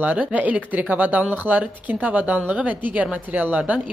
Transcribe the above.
Və elektrik avadanlıqları, tikinti avadanlığı və digər materiallardan.